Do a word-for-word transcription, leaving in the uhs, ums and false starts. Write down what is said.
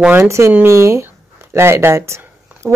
Wanting me like that.